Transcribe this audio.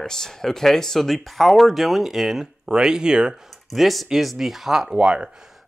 Okay, so the power going in right here, this is the hot wire.